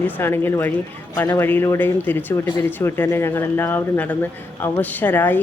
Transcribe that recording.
പോലീസാണെങ്കിൽ പല വഴിയിലൂടെയും തിരിച്ചുവിട്ട് തിരിച്ചുവിട്ട് തന്നെ ഞങ്ങളെല്ലാവരും നടന്ന് അവശരായി.